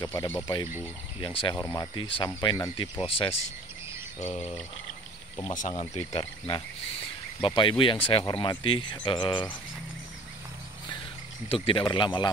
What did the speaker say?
Kepada Bapak Ibu yang saya hormati sampai nanti proses pemasangan tweeter. Nah, Bapak Ibu yang saya hormati, untuk tidak berlama-lama.